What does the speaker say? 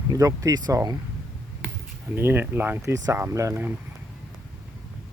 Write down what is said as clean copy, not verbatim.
ยกที่สอง อันนี้รางที่สามแล้วนะครับ